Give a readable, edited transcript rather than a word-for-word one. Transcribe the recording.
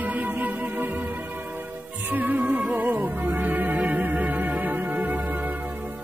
추억을.